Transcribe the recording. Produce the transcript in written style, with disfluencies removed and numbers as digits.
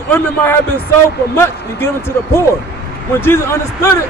Ointment might have been sold for much and given to the poor. When Jesus understood it,